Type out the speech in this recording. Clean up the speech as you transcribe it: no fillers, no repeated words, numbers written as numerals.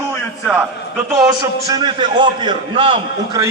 До того, щоб чинити опір нам, українцям.